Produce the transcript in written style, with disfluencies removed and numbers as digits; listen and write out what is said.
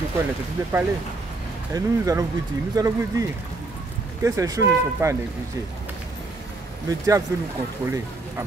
De quoi il est en train de parler. Et nous, nous allons vous dire que ces choses ne sont pas à négliger. Le diable veut nous contrôler.